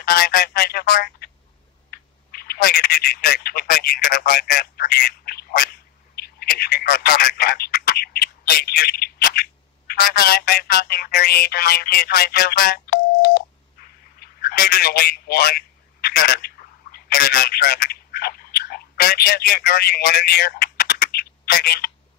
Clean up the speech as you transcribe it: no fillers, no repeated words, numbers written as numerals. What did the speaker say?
95 224. Lincoln 226, looks like he's going to bypass 38 at this point. He's northbound I-5. Lane 2. Northbound I-5 crossing 38 in lane 2, 2205. Moved into lane 1. It's kind of in and out of traffic. By any chance you have Guardian 1 in the air? Checking.